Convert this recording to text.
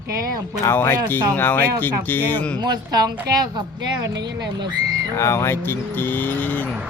แก้ว เอาให้จริง เอาให้จริงๆ หมดสองแก้วกับแก้วนี้เลยเมื่อสักครู่ เอาให้จริงๆ